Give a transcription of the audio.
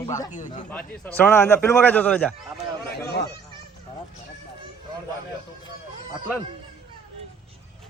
સોના અંદર પેલું મગા જતો જા. આટલા.